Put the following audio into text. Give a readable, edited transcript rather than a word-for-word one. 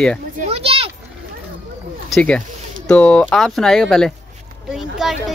है। ठीक है, तो आप सुनाइएगा पहले। Twinkle.